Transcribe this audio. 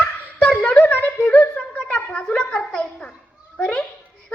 तर लढून आणि भिडून संकटा बाजूला करता येतात. अरे.